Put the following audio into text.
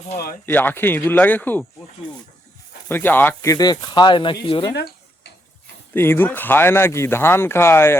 এই আখে ইঁদুর লাগে খুব? প্রচুর। মানে কি আখ কেটে খায় নাকি ওরা? তো ইঁদুর খায় নাকি ধান খায়?